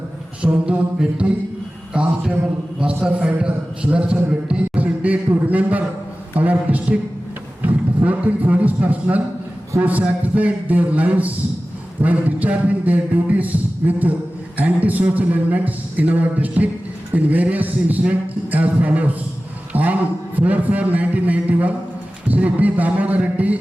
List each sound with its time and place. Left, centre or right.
0.6 s a man's voice: centre